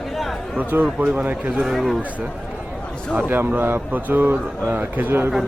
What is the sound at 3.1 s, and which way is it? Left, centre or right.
Speech, right.